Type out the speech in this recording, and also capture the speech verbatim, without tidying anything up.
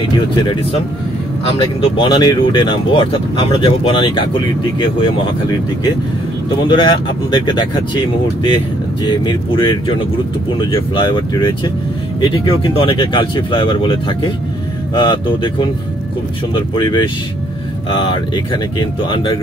এটি হচ্ছে রেডিসন। আমরা কিন্তু বনানী রোডে নামবো, অর্থাৎ আমরা যাব বনানী কাকলির দিকে হয়ে মহাখালীর দিকে। তো বন্ধুরা, আপনাদেরকে দেখাচ্ছি এই মুহূর্তে যে মিরপুরের জন্য গুরুত্বপূর্ণ যে ফ্লাইওভারটি রয়েছে, এটিকেও কিন্তু অনেকে কালশী ফ্লাইওভার বলে থাকে। তো দেখুন খুব সুন্দর পরিবেশ, আর এখানে কিন্তু আন্ডার।